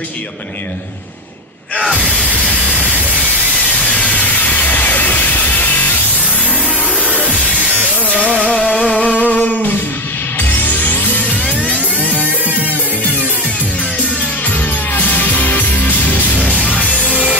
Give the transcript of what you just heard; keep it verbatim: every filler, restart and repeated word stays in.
Freaky up in here.